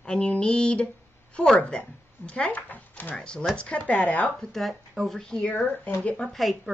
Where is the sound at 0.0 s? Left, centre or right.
Centre.